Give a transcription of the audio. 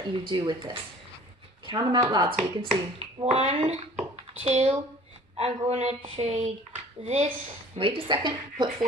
You do with this. Count them out loud so we can see. 1, 2, I'm going to trade this. Wait a second. Put 4.